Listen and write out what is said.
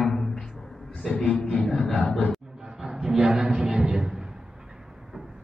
Sedikit agak mendapat tunjangan kinerja.